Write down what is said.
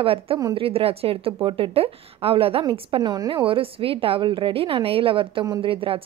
வறுத்த முந்திரி திராட்சை எடுத்து போட்டுட்டு அவ்வளோதான். மிக்ஸ் பண்ண உடனே ஒரு ஸ்வீட் அவல் ரெடி. நான் நெய்யில் வறுத்த முந்திரி திராட்சை.